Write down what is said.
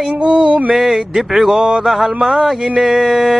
Inguumey dibcigooda halmaahine.